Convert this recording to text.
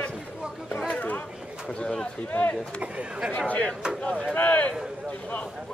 Of course, he batted 3 times yesterday.